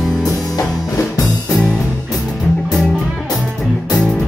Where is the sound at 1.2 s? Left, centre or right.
Left.